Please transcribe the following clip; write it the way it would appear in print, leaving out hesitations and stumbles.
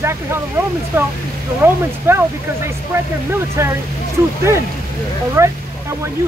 Exactly how the Romans fell. The Romans fell because they spread their military too thin. All right? And when you